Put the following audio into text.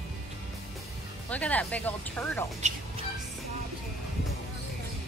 Look at that big old turtle.